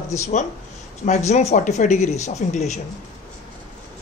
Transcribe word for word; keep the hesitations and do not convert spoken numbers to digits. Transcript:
This one, so maximum forty-five degrees of inclination.